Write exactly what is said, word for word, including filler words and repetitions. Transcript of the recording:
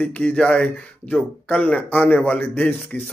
की जाए जो कल आने वाले देश की।